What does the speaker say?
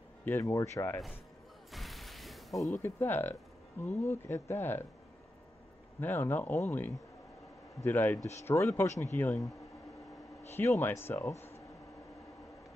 Get more tries. Oh, look at that. Look at that. Now, not only did I destroy the potion of healing, heal myself.